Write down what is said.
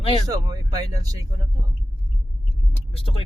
Ngayon, Gusto mo, i-finance ko na to. Gusto ko.